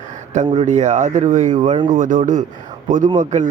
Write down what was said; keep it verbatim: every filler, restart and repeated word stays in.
தங்களுடைய ஆதரவை வழங்குவதோடு பொதுமக்கள்.